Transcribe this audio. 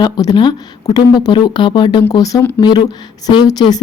వదిన, కుటుంబ పరువు కాపాడడం కోసం మీరు సేవ్ చేసి.